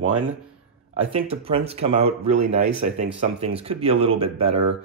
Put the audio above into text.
I think the prints come out really nice. I think some things could be a little bit better.